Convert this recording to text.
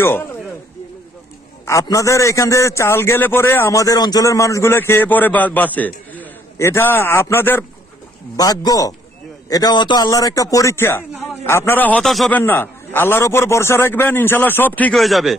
আপনাদের এখান থেকে চাল গেলে পরে আমাদের অঞ্চলের মানুষগুলো খেয়ে পরে বাঁচে। এটা আপনাদের ভাগ্য, এটা হয়তো আল্লাহর একটা পরীক্ষা। আপনারা হতাশ হবেন না, আল্লাহর ওপর ভরসা রাখবেন, ইনশাল্লাহ সব ঠিক হয়ে যাবে।